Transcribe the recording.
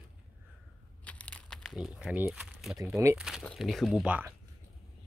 นี่คันนี้มาถึงตรงนี้ตรงนี้คือ bull bar.